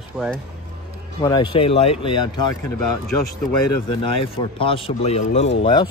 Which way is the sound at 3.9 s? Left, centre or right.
Centre.